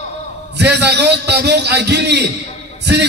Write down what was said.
Je jaga o tabuk agini chini.